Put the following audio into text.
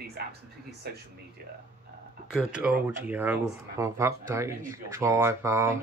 Good audio. I've updated the driver.